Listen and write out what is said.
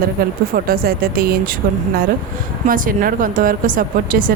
కలిపి ఫొటోస్ అయితే తీయించుకుంటున్నారు. మా చిన్నోడు కొంతవరకు సపోర్ట్ చేశాడు.